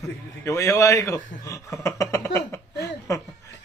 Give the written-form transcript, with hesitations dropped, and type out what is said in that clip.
Yawa-yawa ko.